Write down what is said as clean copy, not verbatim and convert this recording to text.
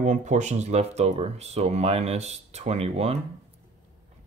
One portions left over, so minus 21.